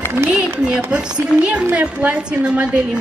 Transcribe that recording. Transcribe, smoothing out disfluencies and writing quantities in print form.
Летнее повседневное платье на модели.